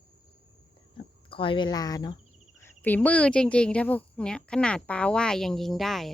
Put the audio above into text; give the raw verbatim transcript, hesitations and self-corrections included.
คอยเวลาเนาะ ฝีมือจริงๆถ้าพวกเนี้ย ขนาดปลาว่ายยังยิงได้